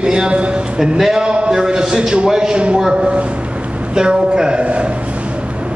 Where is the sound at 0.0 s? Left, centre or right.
Right.